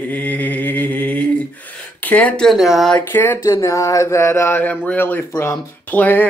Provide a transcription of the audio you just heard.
Can't deny that I am really from Plan.